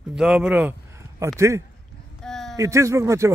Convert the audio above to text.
Dobro. A ti? I ti zbog matematike?